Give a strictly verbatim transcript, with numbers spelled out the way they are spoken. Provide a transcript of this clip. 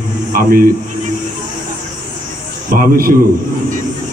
আমি ভাবিছিলোঁ।